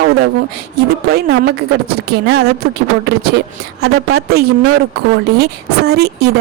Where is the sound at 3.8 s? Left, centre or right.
Right.